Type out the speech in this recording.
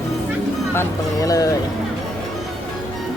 ปั้นตรงนี้เลย